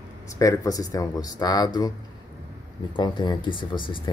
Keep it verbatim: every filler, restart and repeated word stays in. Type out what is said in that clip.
Espero que vocês tenham gostado. Me contem aqui se vocês têm